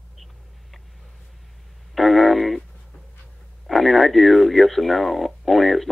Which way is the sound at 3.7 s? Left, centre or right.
Centre.